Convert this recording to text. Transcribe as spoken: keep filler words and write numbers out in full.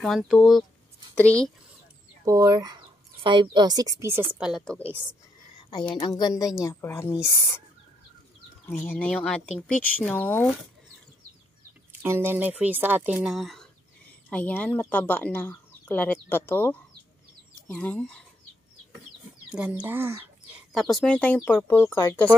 one, two, three, four, five, uh, six pieces pala to guys. Ayan, ang ganda niya, promise. Ayan na yung ating peach snow. And then may free sa atin na, ayan, mataba na claret ba to? Ayan. Ganda. Tapos meron tayong purple card. Kasi